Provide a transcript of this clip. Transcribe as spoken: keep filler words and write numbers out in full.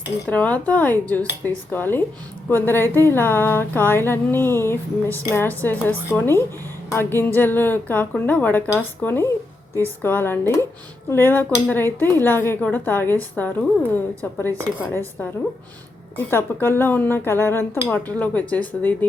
తర్వాత ఈ జ్యూస్ తీసుకోవాలి. కొందరైతే ఇలా కాయలన్నీ స్మాష్ చేసేసుకొని ఆ గింజలు కాకుండా వడకాసుకొని తీసుకోవాలండి. లేదా కొందరైతే ఇలాగే కూడా తాగేస్తారు, చప్పరించి పడేస్తారు. ఈ తప్పకల్లో ఉన్న కలర్ అంతా వాటర్లోకి వచ్చేస్తుంది. ఇది.